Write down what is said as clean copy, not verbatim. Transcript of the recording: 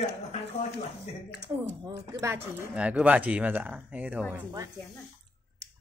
Cứ ba chỉ. Đấy, cứ ba chỉ mà giã thế thôi.